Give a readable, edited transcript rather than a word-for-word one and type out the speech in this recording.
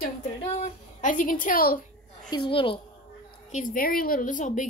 Dun, dun, dun. As you can tell, he's little. He's very little. This is how big.